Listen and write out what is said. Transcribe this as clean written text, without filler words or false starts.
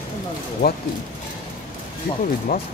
What? People with mask.